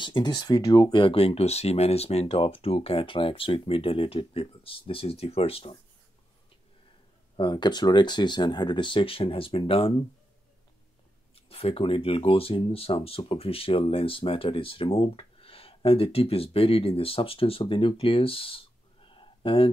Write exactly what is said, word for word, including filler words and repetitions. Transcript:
In this video, we are going to see management of two cataracts with mid-dilated pupils. This is the first one. Uh, capsulorhexis and hydrodissection has been done. Phaco needle goes in, some superficial lens matter is removed, and the tip is buried in the substance of the nucleus. And